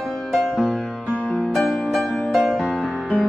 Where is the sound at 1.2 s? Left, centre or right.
Left.